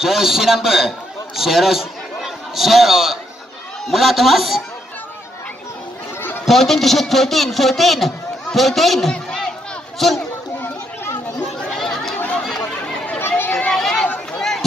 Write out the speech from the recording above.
Jersey number 0 0. Mula Tomas. 14 to shoot, 14, 14, 14. Sun.